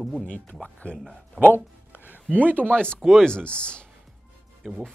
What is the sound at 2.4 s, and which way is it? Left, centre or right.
Speech, right.